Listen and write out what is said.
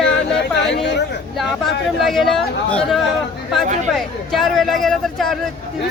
नाही पाणी, बाथरूमला गेलं तर 5 रुपये, चार वेळा गेलं तर 4.